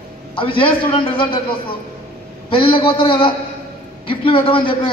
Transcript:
అవి చేసి చూడండి రిజల్ట్ ఎట్లా వస్తుందో. పెళ్ళిళ్ళకి పోతారు కదా, గిఫ్ట్లు పెట్టమని చెప్పిన.